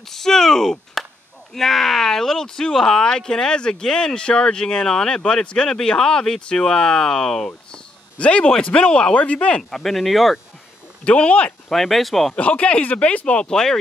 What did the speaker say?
Soup! Nah, a little too high. Canez again charging in on it, but it's gonna be Javi, 2 outs. Zayboy, it's been a while. Where have you been? I've been in New York. Doing what? Playing baseball. Okay, he's a baseball player.